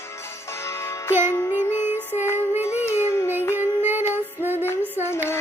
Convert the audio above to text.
Kendimi sevmediğim bir günde rastladım sana.